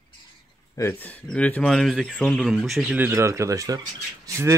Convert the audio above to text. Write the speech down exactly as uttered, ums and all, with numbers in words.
Evet, üretimhanemizdeki son durum bu şekildedir arkadaşlar. Sizlere